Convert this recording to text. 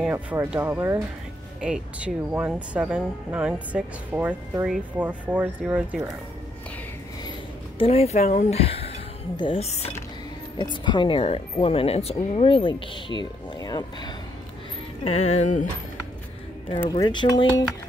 Up for $1. 821796434400. Then I found this. It's Pioneer Woman. It's a really cute lamp. And they're originally